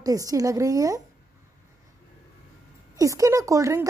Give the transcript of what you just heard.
Tasty लग रही है। इसके ना कोल्ड ड्रिंक।